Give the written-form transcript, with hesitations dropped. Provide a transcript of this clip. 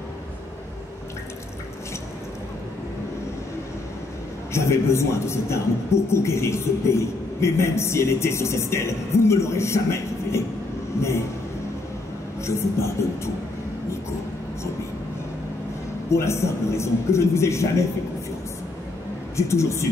J'avais besoin de cette arme pour conquérir ce pays. Mais même si elle était sur cette stèle, vous ne me l'aurez jamais révélée. Mais je vous pardonne tout, Nico Robin. Pour la simple raison que je ne vous ai jamais fait confiance. J'ai toujours su.